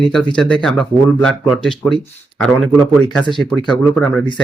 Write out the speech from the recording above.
Clinical feature দেখে আমরা whole blood clot test করি। আর অনেকগুলো পরীক্ষা আছে, সেই পরীক্ষাগুলো করে আমরা ডিসাইড।